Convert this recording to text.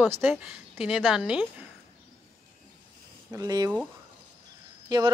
వస్తే తినేదాన్ని, లేవు. ఎవరు.